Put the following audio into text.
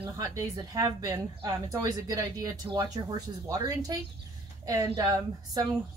In the hot days that have been, it's always a good idea to watch your horse's water intake. And some